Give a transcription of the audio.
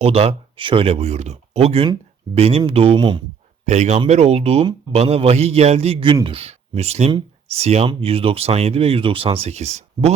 O da şöyle buyurdu. O gün benim doğumum, peygamber olduğum, bana vahiy geldiği gündür. Müslim, Siyam 197 ve 198. Bu